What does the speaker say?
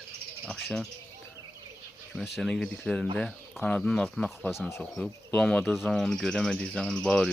Akşam kümeslerine girdiklerinde kanadının altına kafasını sokuyor. Bulamadığı zaman, onu göremediği zaman bağırıyor.